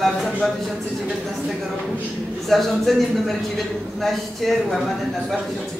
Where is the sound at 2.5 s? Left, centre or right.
Centre.